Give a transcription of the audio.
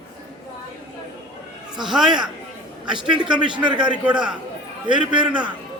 సహాయ assistant commissioner గారికి కూడా పేరు పేరున.